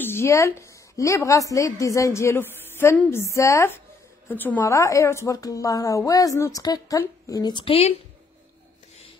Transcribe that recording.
ديال les bracelets، ال design ديالو فن بزاف، هانتوما رائع تبارك الله، راه وازنو ثقيل يعني ثقيل.